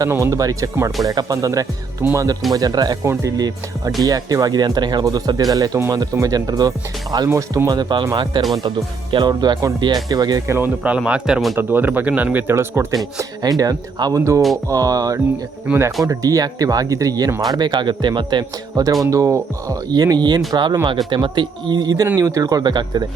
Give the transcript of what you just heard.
ಒಂದು ಬಾರಿ ಚೆಕ್ ಮಾಡ್ಕೊಳ್ಳಿ. ಯಾಕಪ್ಪ ಅಂತಂದರೆ ತುಂಬ ಅಂದರೆ ತುಂಬ ಜನರ ಅಕೌಂಟ್ ಇಲ್ಲಿ ಡಿಆಕ್ಟಿವ್ ಆಗಿದೆ ಅಂತಲೇ ಹೇಳ್ಬೋದು. ಸದ್ಯದಲ್ಲೇ ತುಂಬ ಅಂದರೆ ತುಂಬ ಜನರದ್ದು ಆಲ್ಮೋಸ್ಟ್ ತುಂಬ ಅಂದರೆ ಪ್ರಾಬ್ಲಮ್ ಆಗ್ತಾ ಇರುವಂಥದ್ದು. ಕೆಲವ್ರದ್ದು ಅಕೌಂಟ್ ಡಿಆಕ್ಟಿವ್ ಆಗಿದೆ, ಕೆಲವೊಂದು ಪ್ರಾಬ್ಲಮ್ ಆಗ್ತಾ ಇರುವಂಥದ್ದು. ಅದ್ರ ಬಗ್ಗೆ ನನಗೆ ತಿಳಿಸ್ಕೊಡ್ತೀನಿ. ಆ್ಯಂಡ್ ಆ ಒಂದು ನಿಮ್ಮೊಂದು ಅಕೌಂಟ್ ಡಿಆಕ್ಟಿವ್ ಆಗಿದ್ದರೆ ಏನು ಮಾಡಬೇಕಾಗುತ್ತೆ, ಮತ್ತು ಅದರ ಒಂದು ಏನು ಏನು ಪ್ರಾಬ್ಲಮ್ ಆಗುತ್ತೆ, ಮತ್ತು ಇದನ್ನು ನೀವು ತಿಳ್ಕೊಳ್ಬೇಕಾಗ್ತದೆ.